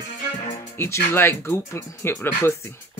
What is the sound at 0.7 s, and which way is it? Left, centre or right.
Speech, left.